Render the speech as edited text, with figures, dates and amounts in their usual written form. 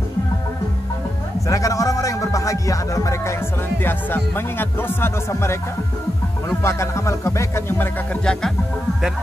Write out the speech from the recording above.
Sedangkan orang-orang yang berbahagia adalah mereka yang senantiasa mengingat dosa-dosa mereka, melupakan amal kebaikan yang mereka kerjakan, dan